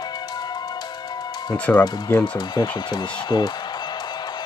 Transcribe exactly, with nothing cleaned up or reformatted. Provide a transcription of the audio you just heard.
Until I began to venture to the store.